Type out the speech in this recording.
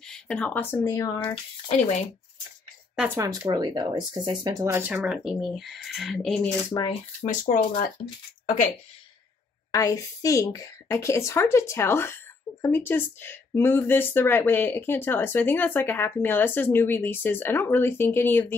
and how awesome they are. Anyway, that's why I'm squirrely though, is because I spent a lot of time around Amy, and Amy is my squirrel nut. Okay, I think, it's hard to tell. Let me just move this the right way. I can't tell. So I think that's like a Happy Meal. That says new releases. I don't really think any of